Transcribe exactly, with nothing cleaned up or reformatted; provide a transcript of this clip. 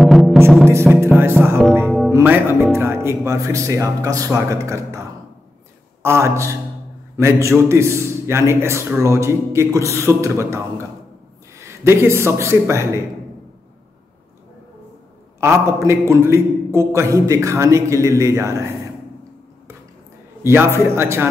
ज्योतिष विद राय साहब में मैं अमित राय एक बार फिर से आपका स्वागत करता हूं। आज मैं ज्योतिष यानी एस्ट्रोलॉजी के कुछ सूत्र बताऊंगा। देखिए, सबसे पहले आप अपने कुंडली को कहीं दिखाने के लिए ले जा रहे हैं या फिर अचानक।